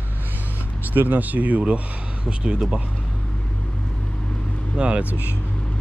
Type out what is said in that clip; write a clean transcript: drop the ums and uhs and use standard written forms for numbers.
14 euro kosztuje doba. No ale cóż.